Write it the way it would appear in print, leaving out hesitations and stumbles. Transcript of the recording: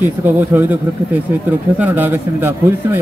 있을 거고 저희도 그렇게 될 수 있도록 최선을 다하겠습니다. 곧 있으면.